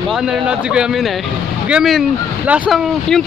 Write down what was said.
Baka nanonood si Kuya Min eh. Kuya Min, lasang yung